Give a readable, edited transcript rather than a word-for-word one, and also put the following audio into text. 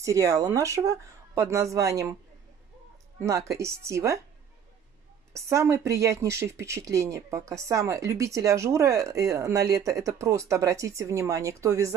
Сериала нашего под названием «Нака и Стива». Самые приятнейшие впечатления пока. Самые любители ажура на лето, это просто обратите внимание. Кто вязал.